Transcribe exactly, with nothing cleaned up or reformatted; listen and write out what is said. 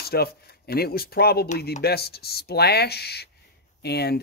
Stuff, and it was probably the best splash and